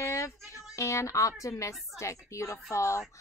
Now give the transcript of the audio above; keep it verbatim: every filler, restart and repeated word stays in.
And optimistic. Beautiful.